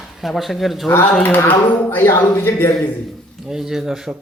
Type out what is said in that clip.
নাপা শাকের ঝোল সেই হবে। আলু, এই আলু দিচ্ছে 1.5 কেজি। এই যে দর্শক।